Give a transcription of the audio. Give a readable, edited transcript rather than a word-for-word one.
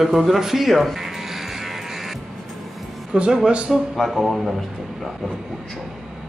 Ecografia. Cos'è questo? La colonna vertebrale, il cucciolo.